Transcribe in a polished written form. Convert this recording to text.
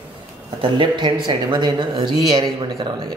आता left hand साईडमध्ये ना rearrangement करावं लागेल.